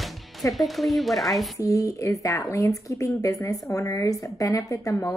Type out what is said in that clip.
Typically, what I see is that landscaping business owners benefit the most.